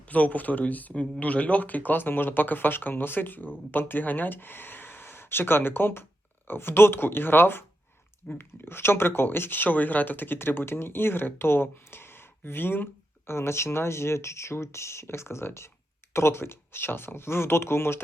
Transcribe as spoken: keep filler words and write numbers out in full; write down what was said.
Знову повторюсь, дуже легкий, класно, можна по кафешкам носити, понти ганять. Шикарний комп. В дотку іграв. В чому прикол? Якщо ви граєте в такі требовательні ігри, то він е, починає чуть-чуть, як сказати, тротлить з часом. Ви в дотку можете.